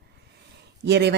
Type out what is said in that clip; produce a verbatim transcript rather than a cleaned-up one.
இறைவன்.